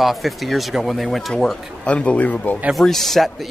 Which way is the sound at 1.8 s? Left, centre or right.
Centre.